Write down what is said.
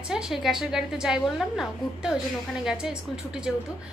সেই গ্যাসের গাড়িতে যাই বললাম না ঘুরতে, ওই জন্য ওখানে গেছে, স্কুল ছুটি যেহেতু।